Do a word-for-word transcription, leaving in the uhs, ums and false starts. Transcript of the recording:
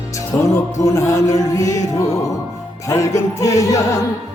저 높은 하늘 위로 밝은 태양.